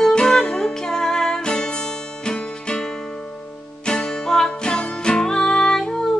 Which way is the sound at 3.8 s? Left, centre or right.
Centre.